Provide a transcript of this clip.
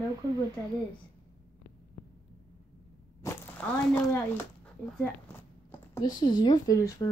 No clue what that is. All I know that it's that. This is your fidget spinner.